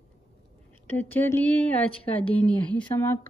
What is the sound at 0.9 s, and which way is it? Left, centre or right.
Speech, centre.